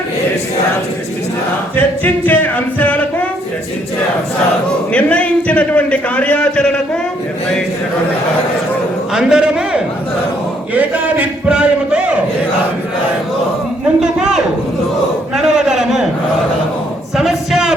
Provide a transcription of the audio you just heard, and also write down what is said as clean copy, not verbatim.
చర్చించే అంశాలకు, నిర్ణయించినటువంటి కార్యాచరణకు అందరము ఏకాభిప్రాయముతో ముందుకు నడవగలము. సమస్య.